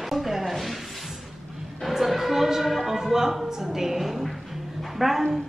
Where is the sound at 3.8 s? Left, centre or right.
Centre.